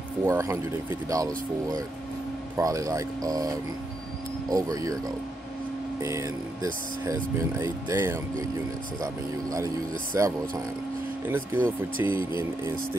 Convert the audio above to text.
$450 for it, probably like over a year ago. And this has been a damn good unit since I've been using it. I've used this several times. And it's good for TIG and